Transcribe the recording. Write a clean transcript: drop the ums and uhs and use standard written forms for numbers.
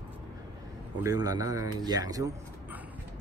Một đêm là nó vàng xuống.